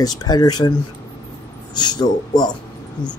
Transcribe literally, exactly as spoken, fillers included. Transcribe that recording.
Pettersson still, well,